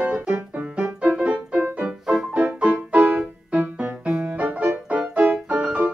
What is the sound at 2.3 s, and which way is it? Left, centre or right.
Music, right.